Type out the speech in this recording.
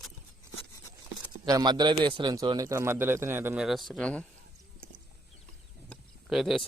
ఇక్కడ మధ్యలో అయితే వేస్తలేను చూడండి. ఇక్కడ మధ్యలో అయితే నేనైతే మిర్రర్స్ ఇక్కడైతే.